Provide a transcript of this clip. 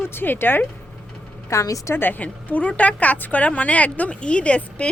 হচ্ছে এটার কামিজটা দেখেন, পুরোটা কাজ করা, মানে একদম ঈদ।